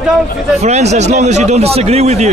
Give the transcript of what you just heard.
Friends, as long as you don't disagree with you.